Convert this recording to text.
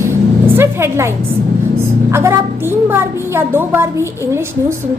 सिर्फ हेडलाइंस। अगर आप 3 बार भी या 2 बार भी इंग्लिश न्यूज़ सुनते